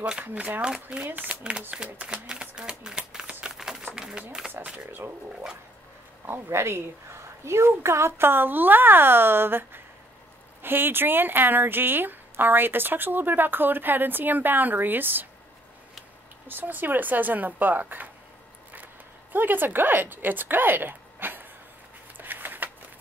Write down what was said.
What comes out, please? Angel spirits, guides, guardians, members, ancestors. Ooh, already. You got the love. Hadrian energy. All right, this talks a little bit about codependency and boundaries. I just want to see what it says in the book. I feel like it's good.